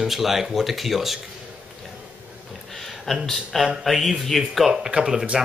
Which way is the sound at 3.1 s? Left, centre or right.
Centre.